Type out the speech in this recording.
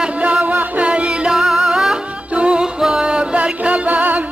لا وحيلا تو خبر.